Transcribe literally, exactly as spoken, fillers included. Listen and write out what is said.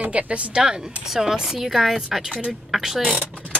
And get this done. So I'll see you guys at Trader, actually,